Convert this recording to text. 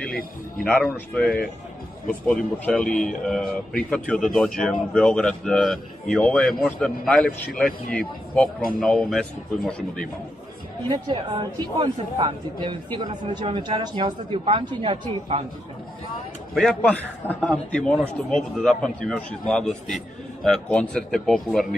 I naravno što je gospodin Bočeli prihvatio da dođe u Beograd i ovo je možda najlepši letnji poklon na ovom mestu koji možemo da imamo. Inače, čiji koncert pamtite? Sigurna sam da će vam večerašnji ostati u pamćenju, a čiji pamtite? Pa ja pamtim ono što mogu da zapamtim još iz mladosti, koncerte popularnih.